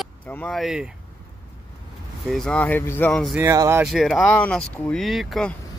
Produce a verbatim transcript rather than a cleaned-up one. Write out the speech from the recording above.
Tamo aí. Fez uma revisãozinha lá geral nas cuícas.